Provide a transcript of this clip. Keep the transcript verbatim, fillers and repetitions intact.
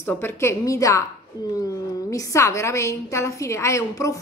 Perché mi dà, mm, mi sa veramente, alla fine è un profumo.